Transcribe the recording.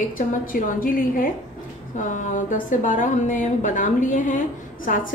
1 चम्मच चिरौंजी ली है, 10 से 12 हमने बादाम लिए हैं, 7 से